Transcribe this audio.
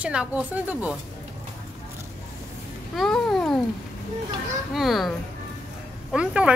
신하고 순두부. 엄청.